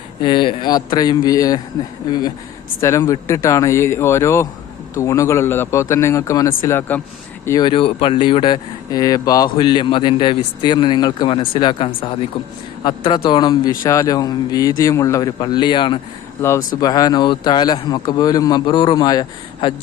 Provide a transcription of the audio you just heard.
അത്രയും സ്ഥലം വിട്ടിട്ടാണ് ഈ ഓരോ തൂണുകളുള്ളത്. അപ്പോൾ തന്നെ നിങ്ങൾക്ക് മനസ്സിലാക്കാം ഈ ഒരു പള്ളിയുടെ ബാഹുല്യം, അതിന്റെ വിസ്തീർണം നിങ്ങൾക്ക് മനസ്സിലാക്കാൻ സാധിക്കും. അത്രത്തോളം വിശാലവും വീതിയുമുള്ള ഒരു പള്ളിയാണ്. അല്ലാഹു സുബ്ഹാനഹു വ തആല മഖബൂലും മബ്റൂറുമായ ഹജ്ജ്.